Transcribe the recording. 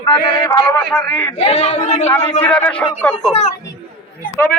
আপনাদের এই ভালোবাসার ঋণ আমি কিভাবে শোধ করব? তবে।